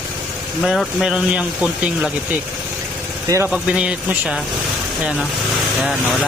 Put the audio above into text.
Meron niyang kunting lagitik. Pero pag bininit mo siya, ayan o, ayan, wala.